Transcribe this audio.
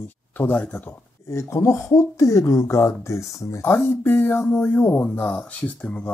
途絶えたと。このホテルがですね、相部屋のようなシステムが